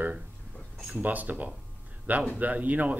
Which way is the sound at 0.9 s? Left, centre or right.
Right.